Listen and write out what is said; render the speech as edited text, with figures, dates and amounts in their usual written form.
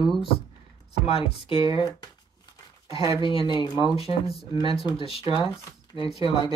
Somebody's scared, heavy in their emotions, mental distress. They feel like